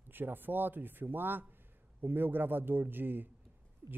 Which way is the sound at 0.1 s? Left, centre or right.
Right.